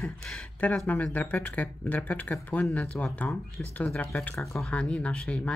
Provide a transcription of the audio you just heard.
Teraz mamy zdrapeczkę płynne złoto. Jest to zdrapeczka, kochani, naszej.